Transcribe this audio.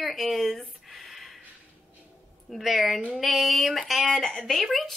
Here is their name, and they reached